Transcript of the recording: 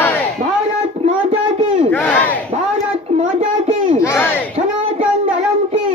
भारत माता की, भारत माता की, सनातन धर्म की।